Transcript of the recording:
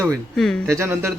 होईल. त्याच्यानंतर.